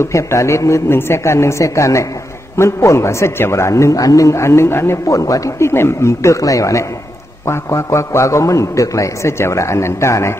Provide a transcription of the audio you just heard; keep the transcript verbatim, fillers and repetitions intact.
เพียบตาเล็ดมือหนึ่งแสกันหนึ่งแสกันเนี่ย มันป่นกว่าสัจจวราหนึ่งอันหนึ่งอันหนึ่งอันเนี่ยป่นกว่าติ๊กๆเนี่ยมันตึกอะไรวะเนี่ย กว่ากว่ากว่ากว่าก็มันตึกอะไรสัจจวราอนันตาเนี่ย